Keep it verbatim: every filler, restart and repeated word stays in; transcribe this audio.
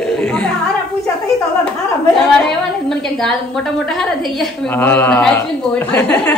અમે હારા પૂછ્યા તઈ તો ઓલા હારા મળ્યા. સવારે આવ્યા ને મને કે ગાલ મોટા મોટા હારા થઈ ગયા. હા. હાચવીને બહુ એટલે.